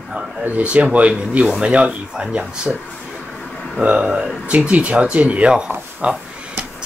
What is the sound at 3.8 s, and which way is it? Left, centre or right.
Speech, right.